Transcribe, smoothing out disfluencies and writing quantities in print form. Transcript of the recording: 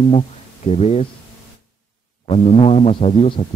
Que ves cuando no amas a Dios a ti.